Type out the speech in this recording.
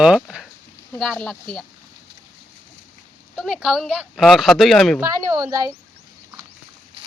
हा. गार लागते या. तुम्ही खाऊन घ्या. हा, खातो की आम्ही पण. पाणी होऊन जाईल.